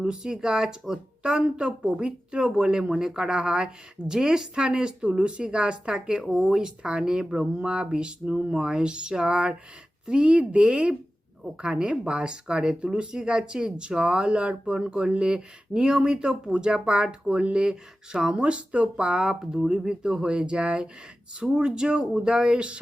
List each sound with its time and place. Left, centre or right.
0.0 s speech: centre